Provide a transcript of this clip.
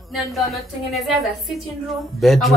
Na ndo ametutengenezea za sitting room. Bedroom.